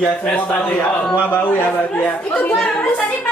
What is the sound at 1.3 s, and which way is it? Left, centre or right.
Speech, left.